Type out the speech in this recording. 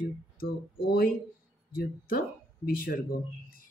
যুক্ত ঐ যুক্ত বিসর্গ।